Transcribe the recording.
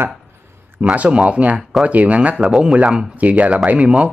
Mã số 1 nha, có chiều ngang nách là 45, chiều dài là 71.